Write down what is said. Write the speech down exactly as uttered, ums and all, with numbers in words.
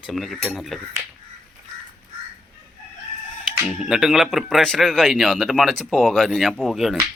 ചെമ്മന് കിട്ടിയ നല്ല കിട്ടും. ഉം. എന്നിട്ട് നിങ്ങളെ പ്രിപ്പറേഷനൊക്കെ കഴിഞ്ഞോ? എന്നിട്ട് മണച്ച് പോകാൻ ഞാൻ പോവുകയാണ്.